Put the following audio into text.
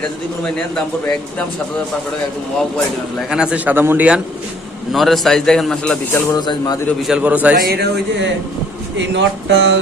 এটা যদি কোনো ভাই নেন দাম পড়বে একদম 7500 টাকা, একদম ওয়াও কোয়ালিটি মাশাআল্লাহ। এখানে আছে সাদা মুন্ডিয়ান, নরের সাইজ দেখেন মাশাআল্লাহ বিশাল বড় সাইজ, মাদিরও বিশাল বড় সাইজ। এটা ওই যে এই নটটা।